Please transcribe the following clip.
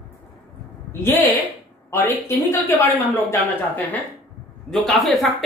ये और एक केमिकल के बारे में हम लोग जानना चाहते हैं जो काफी इफेक्टिव।